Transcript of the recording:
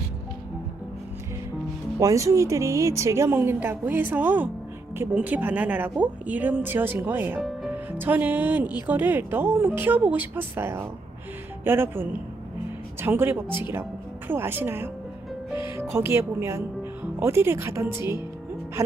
원숭이들이 즐겨 먹는다고 해서 이렇게 몽키 바나나라고 이름 지어진 거예요. 저는 이거를 너무 키워보고 싶었어요. 여러분, 정글의 법칙이라고 프로 아시나요? 거기에 보면 어디를 가든지.